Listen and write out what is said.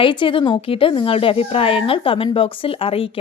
Try ചെയ്ത് നോക്കിയിട്ട് നിങ്ങളുടെ അഭിപ്രായങ്ങൾ കമൻറ്റ് ബോക്സിൽ അറിയിക്കണം.